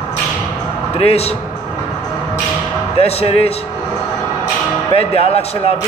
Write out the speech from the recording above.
3, 4, 5, άλλαξε λαβή.